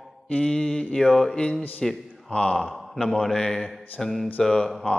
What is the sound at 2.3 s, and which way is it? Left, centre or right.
Speech, left.